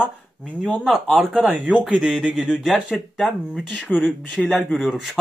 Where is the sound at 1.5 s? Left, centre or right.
Right.